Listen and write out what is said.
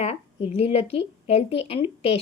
ఇడ్లీలోకి healthy and taste.